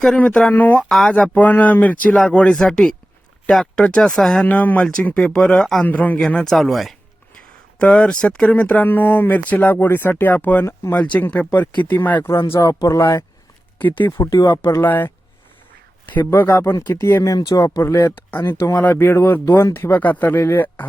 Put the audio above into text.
शेतकरी मित्रांनो, आज आपण मिरची लागवडीसाठी ट्रॅक्टरच्या सहाय्यानं मल्चिंग पेपर अंथरून घेणं चालू आहे. तर शेतकरी मित्रांनो, मिरची लागवडीसाठी आपण मल्चिंग पेपर किती मायक्रॉनचा वापरला आहे, किती फुटी वापरला आहे, ठिबक आपण किती mmचे वापरलेत आणि तुम्हाला बेडवर दोन ठिबक आतरलेले.